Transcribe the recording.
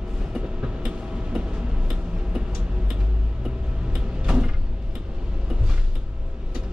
(no speech)